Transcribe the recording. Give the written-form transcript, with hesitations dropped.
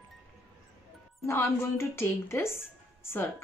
Now I'm going to take this circle.